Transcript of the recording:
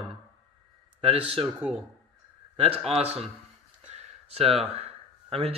That is so cool. That's awesome. So I'm going to